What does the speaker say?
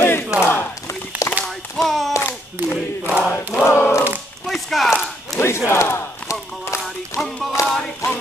Fly, fly, flow. Fly, fly, flow. Please God. Please God. Cumbalati, cumbalati,.